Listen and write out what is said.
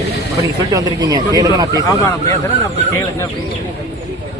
இப்போ நீங்கள் சொல்லிட்டு வந்திருக்கீங்க, கேளுங்க, நான் பேசுறேன். ஆமாம், நான் பேசுகிறேன், நான் போய் கேளுங்க அப்படின்னு.